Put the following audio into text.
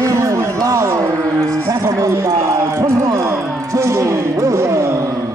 Flowers, tackle made by 21, Jaden Williams.